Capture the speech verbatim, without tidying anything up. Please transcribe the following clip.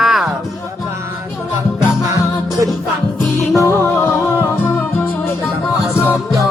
เรือปลากำลังกลับมาขึ้นฝั่งกี่โมง ช่วยตามหมอชม